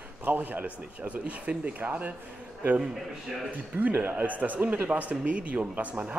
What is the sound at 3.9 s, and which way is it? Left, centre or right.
A man's voice, right.